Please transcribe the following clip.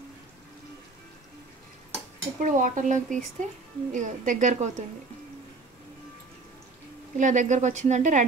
ఇప్పుడు వాటర్లోకి తీస్తే ఇగో దగ్గరకు అవుతుంది. ఇలా దగ్గరకు వచ్చిందంటే రెడీ.